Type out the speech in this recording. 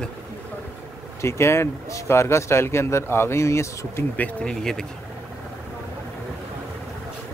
ठीक है, शिकारगा स्टाइल के अंदर आ गई हुई है, सूटिंग बेहतरीन। ये देखिए।